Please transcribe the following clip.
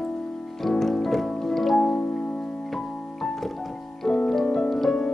(no speech)